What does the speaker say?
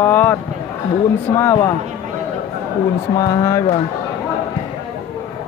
4ស្មើបាទ4ស្មើហើយបាទ។